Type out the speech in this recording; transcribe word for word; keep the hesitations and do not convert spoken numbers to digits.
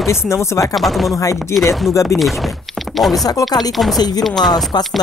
Porque senão você vai acabar tomando raid direto no gabinete, velho. Bom, você vai colocar ali, como vocês viram, as quatro.